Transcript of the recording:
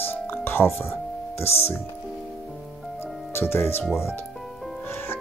Cover the sea. Today's word.